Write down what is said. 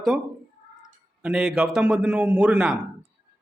હતો. અને ગૌતમ બુદ્ધનું મૂળ નામ.